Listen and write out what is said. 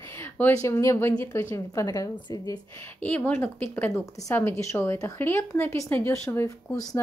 В общем, мне бандит очень понравился здесь. И можно купить продукты. Самый дешевый — это хлеб, написано дешево и вкусно.